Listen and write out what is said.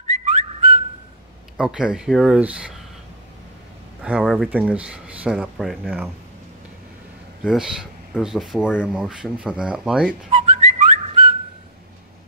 Okay, here is how everything is set up right now. This is the Fourier motion for that light.